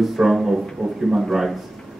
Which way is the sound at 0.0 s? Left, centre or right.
Centre.